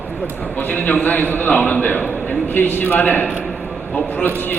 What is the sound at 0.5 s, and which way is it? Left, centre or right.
A man's voice, left.